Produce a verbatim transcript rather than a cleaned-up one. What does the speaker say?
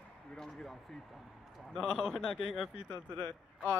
We don't get our feet done. No, we're not getting our feet done today. Oh,